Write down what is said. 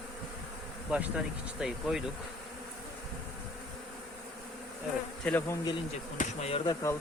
Baştan iki çıtayı koyduk. Evet, telefon gelince konuşma yarıda kaldı.